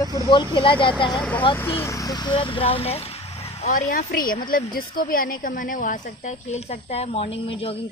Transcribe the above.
Football खेला जाता है, बहुत ही खूबसूरत ग्राउंड है और यहाँ फ्री है, मतलब जिसको भी आने का मन है वो आ सकता है, खेल सकता है, मॉर्निंग में जॉगिंग।